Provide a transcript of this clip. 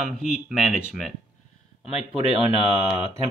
Heat management. I might put it on a